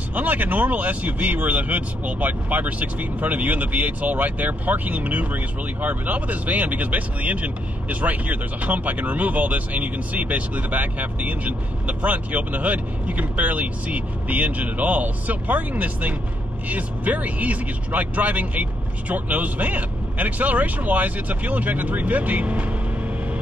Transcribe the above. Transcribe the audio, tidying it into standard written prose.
Unlike a normal SUV where the hood's, well, like 5 or 6 feet in front of you and the V8's all right there, parking and maneuvering is really hard, but not with this van, because basically the engine is right here. There's a hump. I can remove all this and you can see basically the back half of the engine. In the front, you open the hood, you can barely see the engine at all. So parking this thing is very easy. It's like driving a short-nosed van. And acceleration-wise, it's a fuel-injected 350.